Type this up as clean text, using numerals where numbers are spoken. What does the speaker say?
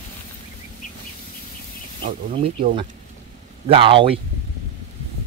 Ôi, nó miết vô nè. Rồi.